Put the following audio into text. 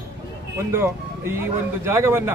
ಈ ಒಂದು ಜಾಗವನ್ನ.